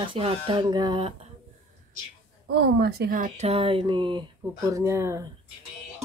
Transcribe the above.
Masih ada enggak? Oh, masih ada ini buburnya.